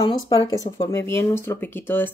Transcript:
Vamos para que se forme bien nuestro piquito de